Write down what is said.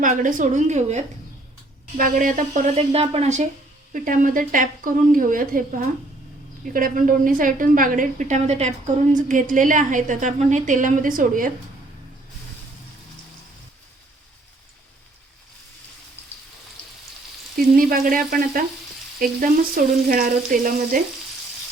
बागडे सोडून घेऊयात. बागडे आता परत एकदा आपण असे पिठामध्ये टॅप करून घेऊयात. हे पहा, इकडे आपण दोन्ही साईडून बागडे पिठामध्ये टॅप करून घेतलेले आहेत. आता आपण हे तेलामध्ये सोडूयात. तिन्ही बागडे आपण आता एकदमच सोडून घेणार आहोत तेलामध्ये.